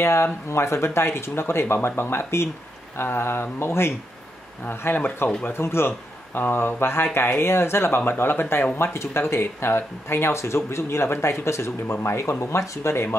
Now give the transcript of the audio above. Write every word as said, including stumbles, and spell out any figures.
Ngoài phần vân tay thì chúng ta có thể bảo mật bằng mã pin, à, mẫu hình à, hay là mật khẩu và thông thường. À, và hai cái rất là bảo mật đó là vân tay và mống mắt thì chúng ta có thể à, thay nhau sử dụng. Ví dụ như là vân tay chúng ta sử dụng để mở máy, còn mống mắt chúng ta để mở.